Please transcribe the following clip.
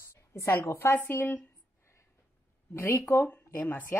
Es algo fácil, rico, demasiado.